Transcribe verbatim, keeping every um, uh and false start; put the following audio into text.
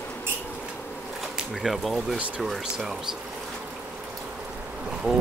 We have all this to ourselves. The whole